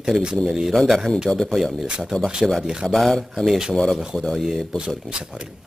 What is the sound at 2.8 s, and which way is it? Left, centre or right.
Speech, centre.